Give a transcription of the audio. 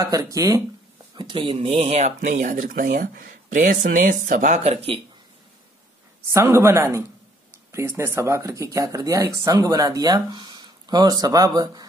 करके, मित्रों ये ने है, आपने याद रखना यहाँ, प्रेस ने सभा करके संघ बनाने, प्रेस ने सभा करके क्या कर दिया, एक संघ बना दिया। और सभा।